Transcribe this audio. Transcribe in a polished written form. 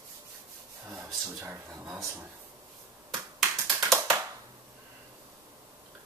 Oh, I'm so tired from that last one.